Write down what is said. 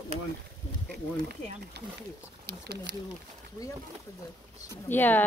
One, put one. Okay, I'm confused. He's going to do three of them for the... Yeah.